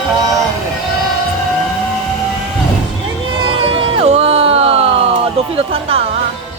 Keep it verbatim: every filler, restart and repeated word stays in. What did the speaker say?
와, 높이도 탄다.